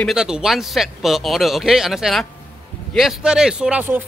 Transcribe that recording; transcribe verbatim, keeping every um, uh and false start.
Limited to one set per order, okay? Understand? Huh? Yesterday sold out so